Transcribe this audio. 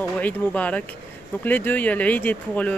Ou Eid Mubarak. Donc les deux, il y a l'Eid et pour le.